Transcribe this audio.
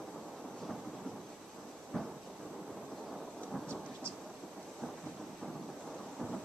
It's pretty.